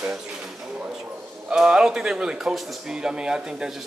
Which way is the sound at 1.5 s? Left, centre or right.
Centre.